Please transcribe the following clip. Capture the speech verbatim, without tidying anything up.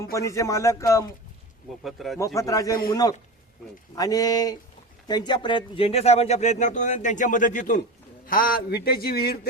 कंपनीचे मालक अ, मफतराजे मुनोत आणि त्यांच्या प्रयत्न, झेंडे साहेबांच्या प्रयत्नातून आणि त्यांच्या मदतीतून हा विटेची विहीर.